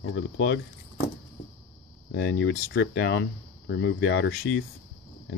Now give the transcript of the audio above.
over the plug. Then you would strip down, remove the outer sheath, and